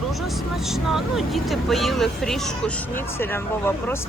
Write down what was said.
Дуже смачна. Ну, діти поїли фрішку шніцелем, Вова просто.